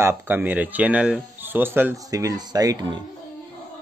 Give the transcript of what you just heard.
आपका मेरे channel social civil site में।